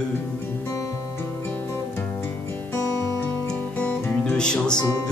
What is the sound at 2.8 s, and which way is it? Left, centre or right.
Music, left.